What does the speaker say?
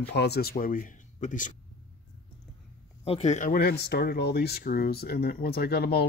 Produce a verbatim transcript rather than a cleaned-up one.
Pause this while we put these. Okay, I went ahead and started all these screws, and then once I got them all